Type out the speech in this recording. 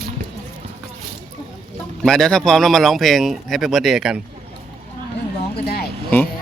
มาเดี๋ยวถ้าพร้อมเรามาร้องเพลง Happy Birthday กัน ไม่ต้องร้องก็ได้ หืม